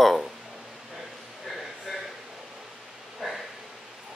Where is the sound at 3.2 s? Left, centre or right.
Centre.